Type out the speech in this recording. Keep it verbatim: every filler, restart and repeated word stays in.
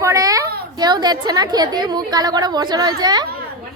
করে কেউ দেখছে না খেতে, মুখ কালো করে বসে রয়েছে।